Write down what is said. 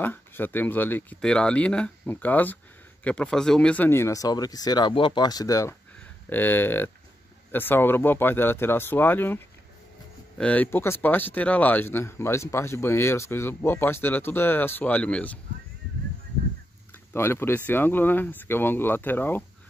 Já temos ali, que terá ali, né? No caso, que é para fazer o mezanino. Essa obra que será boa parte dela. Essa obra, boa parte dela terá assoalho. E poucas partes terá laje, né? Mas em parte de banheiro, as coisas, boa parte dela tudo é assoalho mesmo. Então olha por esse ângulo, né? Esse aqui é o ângulo lateral.